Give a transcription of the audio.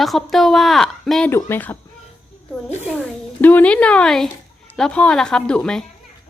แล้วคอปเตอร์ว่าแม่ดุไหมครับ ดูนิดหน่อย ดูนิดหน่อย แล้วพ่อล่ะครับดุไหม